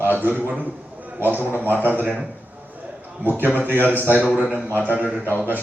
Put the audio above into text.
ఆ జోలికి కూడా వాళ్ళతో కూడా మాట్లాడతా. నేను ముఖ్యమంత్రి గారి స్థాయిలో కూడా నేను మాట్లాడేటువంటి అవకాశం.